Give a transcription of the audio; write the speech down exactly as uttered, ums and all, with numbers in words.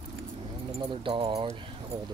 And another dog, older.